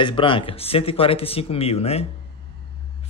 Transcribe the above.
Branca, 145 mil, né?